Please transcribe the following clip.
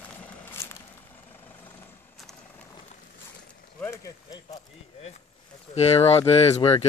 So where it gets deep up here, yeah? Yeah, right there is where it gets.